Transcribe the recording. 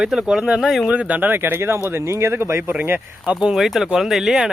வயித்துல குழந்தை இருந்தா இவங்களுக்கு தண்டனை கிடைக்க தான் போகுது, நீங்க எதுக்கு பயப்படுறீங்க? அப்போ உங்க வயித்துல குழந்தை இல்லையா?